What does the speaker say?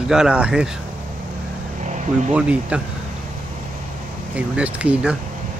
Garajes, muy bonita, en una esquina.